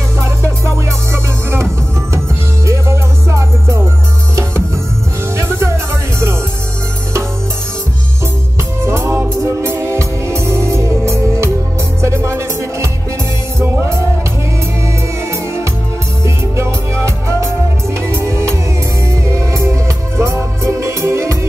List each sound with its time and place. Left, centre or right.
0.2 s music: right
8.8 s music: right
16.5 s music: right